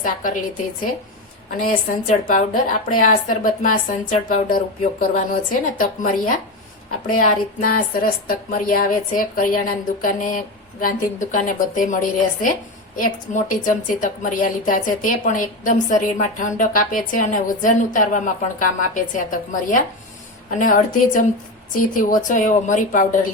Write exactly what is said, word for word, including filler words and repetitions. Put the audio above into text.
સાકર લીધી છે અને સંચળ પાવડર. આપણે આ શરબતમાં સંચળ પાવડર ઉપયોગ કરવાનો છે ને તકમરિયા. આપણે આ રીતના સરસ તકમરિયા આવે છે, કરિયાણાની દુકાને, ગાંધીની દુકાને બધે મળી રહેશે. એક મોટી ચમચી તકમરિયા લીધા છે. તે પણ એકદમ શરીરમાં ઠંડક આપે છે અને વજન ઉતારવામાં પણ કામ આપે છે આ તકમરિયા. અને અડધી ચમચીથી ઓછો એવો મરી પાવડર.